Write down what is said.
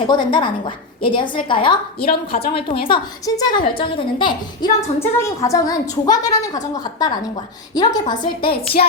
제거된다라는 거야. 이해되었을까요? 이런 과정을 통해서 신체가 결정이 되는데 이런 전체적인 과정은 조각을 하는 과정과 같다라는 거야. 이렇게 봤을 때 지하